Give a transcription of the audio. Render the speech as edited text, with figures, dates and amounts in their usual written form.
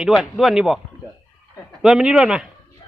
ด้วน ด้วนนี่บ่ ด้วนมานี่ ด้วนมา